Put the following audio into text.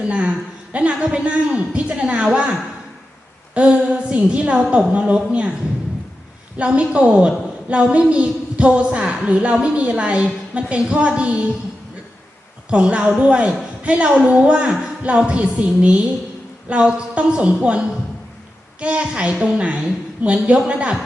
ณา และนางก็ไปนั่งพิจารณาว่า สิ่งที่เราตกนรกเนี่ย เราไม่โกรธเราไม่มีโทสะหรือเราไม่มีอะไร มันเป็นข้อดี ของเราด้วย ให้เรารู้ว่าเราผิดสิ่งนี้ เราต้องสมควร แก้ไขตรงไหน เหมือนยกระดับ